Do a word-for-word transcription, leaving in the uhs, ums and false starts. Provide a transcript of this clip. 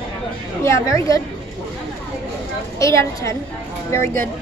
Yeah, very good. eight out of ten. Very good.